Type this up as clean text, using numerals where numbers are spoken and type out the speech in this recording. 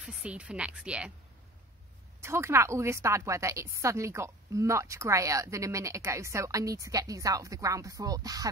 For seed for next year. Talking about all this bad weather, it's suddenly got much greyer than a minute ago, so I need to get these out of the ground before the